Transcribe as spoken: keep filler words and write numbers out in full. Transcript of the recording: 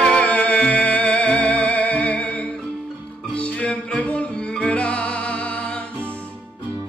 Siempre volverás.